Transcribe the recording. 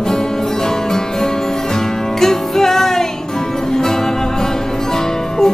Que vem do mar. O